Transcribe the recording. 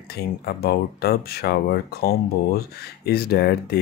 Thing about tub shower combos is that